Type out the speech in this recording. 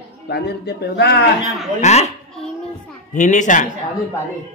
ପାନି ଟିକେ ପିଉଦା। হ্যাঁ? হিনিসা। ପାନି, ପାନି।